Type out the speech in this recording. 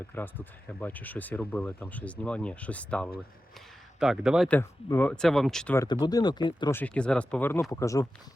Якраз тут я бачу, щось і робили, там щось знімали, ні, щось ставили. Так, давайте, це вам четвертий будинок, і трошечки зараз поверну, покажу.